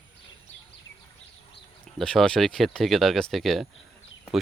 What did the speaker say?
তো সরাসরি ক্ষেত থেকে তার কাছ থেকে।